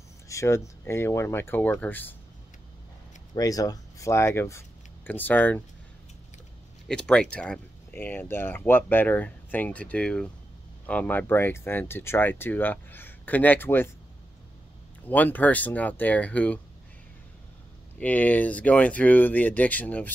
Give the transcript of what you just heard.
Should any one of my coworkers raise a flag of concern, it's break time. And what better thing to do on my break than to try to connect with one person out there who is going through the addiction of